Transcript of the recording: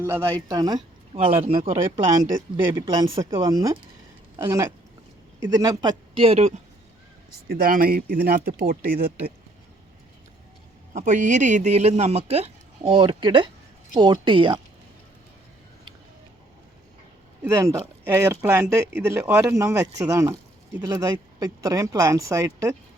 നല്ലതായിട്ടാണ് വളരുന്നത്. കുറേ plant, baby plants ഒക്കെ വന്ന് അങ്ങനെ ഇതിനെ പറ്റിയൊരു ഇതാണ് ഇതിനകത്ത് പോട്ട് ചെയ്തിട്ട്. അപ്പോൾ ഈ രീതിയിൽ നമുക്ക് ഓർക്കിഡ് പോട്ട് ചെയ്യാം. ഇതുണ്ടോ എയർ പ്ലാന്റ്, ഇതിൽ ഒരെണ്ണം വെച്ചതാണ്. ഇതിലിതാ ഇപ്പം ഇത്രയും പ്ലാന്റ്സ് ആയിട്ട്.